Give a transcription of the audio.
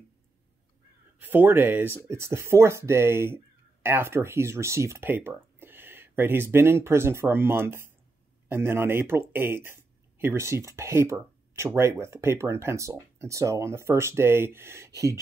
4 days, it's the fourth day after he's received paper, right? He's been in prison for a month, and then on April 8th, he received paper to write with, paper and pencil. And so on the first day, he